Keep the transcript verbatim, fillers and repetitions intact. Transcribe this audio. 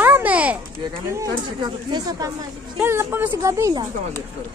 Πάμε! Τι έκανε, τα έριξε κάτω, τι Θες να πάμε μαζί; Θέλω να πάμε στην καμπύλα. Τα μαζέψει τώρα.